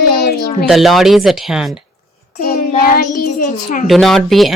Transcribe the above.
The Lord is at hand. The Lord is at hand. Do not be